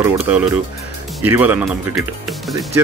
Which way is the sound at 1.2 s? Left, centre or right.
Centre.